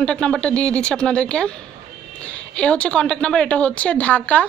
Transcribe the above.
Contact নাম্বারটা দিয়ে দিচ্ছি আপনাদেরকে। এ হচ্ছে কন্ট্যাক্ট নাম্বার। এটা হচ্ছে ঢাকা।